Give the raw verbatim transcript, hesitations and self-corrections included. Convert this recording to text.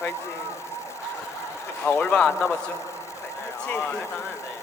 파이팅. 아, 얼마 안 남았죠? 파이팅. 아, 일단은 네.